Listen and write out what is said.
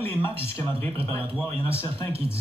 Les matchs du calendrier préparatoire, il y en a certains qui disent.